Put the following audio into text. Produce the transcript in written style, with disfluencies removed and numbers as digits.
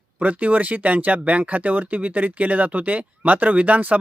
प्रतिवर्षी त्यांच्या बँक खात्यावरती वितरित केले जात होते. मात्र विधानसभा